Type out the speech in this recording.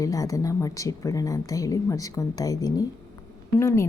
ಅದನ್ನು ಮಡ್ಚಿಟ್ಬಿಡೋಣ ಅಂತ ಹೇಳಿ ಮಡ್ಚ್ಕೊತಾ ಇದ್ದೀನಿ. ಇನ್ನು.